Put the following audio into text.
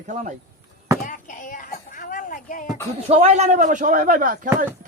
খেলা নাই। সবাই লাইনে পাবা, সবাই পাইবা খেলা।